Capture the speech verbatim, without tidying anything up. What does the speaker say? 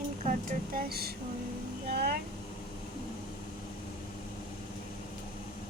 কতটা সুন্দর।